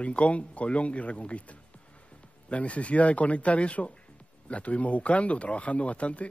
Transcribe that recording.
Rincón, Colón y Reconquista. La necesidad de conectar eso la estuvimos buscando, trabajando bastante.